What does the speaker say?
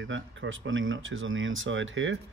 That corresponding notch is on the inside here.